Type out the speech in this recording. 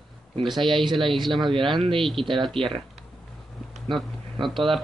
Aunque sea ya hice la isla más grande y quité la tierra. No, no toda.